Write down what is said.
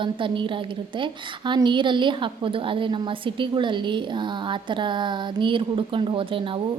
ಅಂಥ ನೀರಾಗಿರುತ್ತೆ. ಆ ನೀರಲ್ಲಿ ಹಾಕ್ಬೋದು. ಆದರೆ ನಮ್ಮ ಸಿಟಿಗಳಲ್ಲಿ ಆ ಥರ ನೀರು ಹುಡ್ಕೊಂಡು ಹೋದರೆ ನಾವು.